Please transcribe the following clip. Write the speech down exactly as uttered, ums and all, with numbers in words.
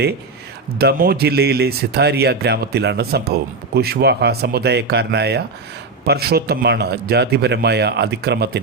ദമോ ജില്ലയിലെ സിതാരിയ ഗ്രാമത്തിലാണ് സംഭവം. കുശ്വാഹ സമുദായക്കാരനായ പർഷോത്തമാണ് ജാതിപരമായ അതിക്രമത്തിന്.